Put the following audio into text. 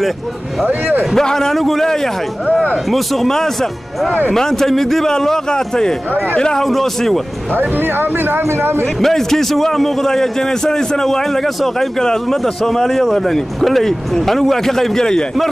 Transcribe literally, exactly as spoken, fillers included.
Leh. Waxaan anigu leeyahay musuq maasuq maanta midi baa loo qaataye, Ilaahaw noo sii wad. Maydkiisa waa muuqdaye, janaysadiisana waa in laga soo qayb galaa ummadda Soomaaliyadoo dhani. Kolley anigu waa ka qayb gelayaa.